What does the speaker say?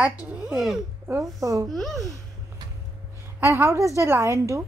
That way. Oh. And how does the lion do?